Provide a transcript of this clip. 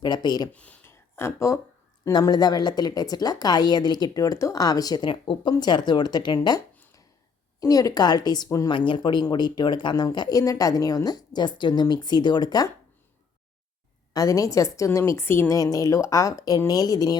പേര്. അപ്പോൾ നമ്മളിതാ വെള്ളത്തിലിട്ട് വെച്ചിട്ടുള്ള കായ അതിലേക്ക് ഇട്ട് കൊടുത്തു. ആവശ്യത്തിന് ഉപ്പും ചേർത്ത് കൊടുത്തിട്ടുണ്ട്. ഇനി ഒരു 1/4 ടീസ്പൂൺ മഞ്ഞൾപ്പൊടിയും കൂടി ഇട്ട് കൊടുക്കാം നമുക്ക്. എന്നിട്ട് അതിനെ ഒന്ന് ജസ്റ്റ് ഒന്ന് മിക്സ് ചെയ്ത് കൊടുക്കാം. അതിനെ ജസ്റ്റ് ഒന്ന് മിക്സ് ചെയ്യുന്നു എന്നേ ഉള്ളൂ. ആ എണ്ണയിൽ ഇതിനെ